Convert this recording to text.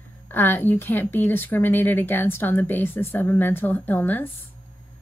You can't be discriminated against on the basis of a mental illness.